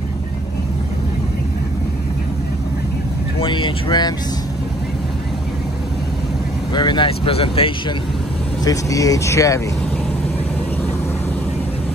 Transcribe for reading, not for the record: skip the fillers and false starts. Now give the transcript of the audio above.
20-inch rims. Very nice presentation. 58 Chevy.